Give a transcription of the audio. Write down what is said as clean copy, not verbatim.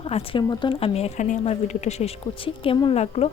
আজকের মতন আমি এখানে আমার ভিডিওটা শেষ করছি। কেমন লাগলো?